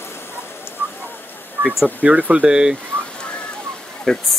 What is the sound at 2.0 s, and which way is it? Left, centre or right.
Speech, right.